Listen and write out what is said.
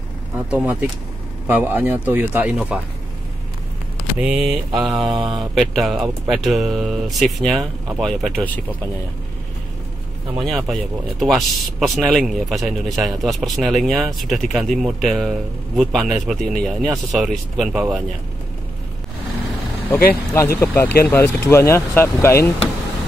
Otomatis bawaannya Toyota Innova. Ini pedal shiftnya apa ya, pedal shift apanya ya, namanya apa ya pokoknya, tuas persneling ya bahasa Indonesia ya. Tuas persnelingnya sudah diganti model wood panel seperti ini ya. Ini aksesoris, bukan bawaannya. Oke, lanjut ke bagian baris keduanya. Saya bukain.